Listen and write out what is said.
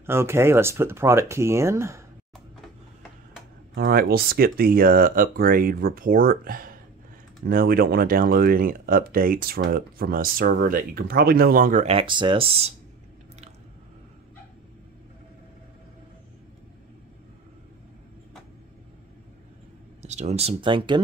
Okay, let's put the product key in. All right, we'll skip the upgrade report. No, we don't want to download any updates from a server that you can probably no longer access. Just doing some thinking.